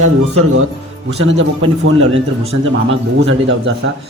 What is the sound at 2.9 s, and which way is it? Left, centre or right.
Speech, right.